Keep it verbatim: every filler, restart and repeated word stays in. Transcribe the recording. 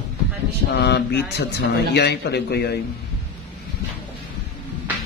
Uh, betadine. Yay, palig ko yay.